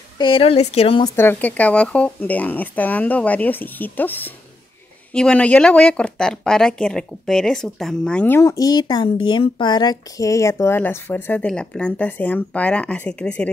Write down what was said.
Pero les quiero mostrar que acá abajo, vean, está dando varios hijitos. Y bueno, yo la voy a cortar para que recupere su tamaño y también para que ya todas las fuerzas de la planta sean para hacer crecer.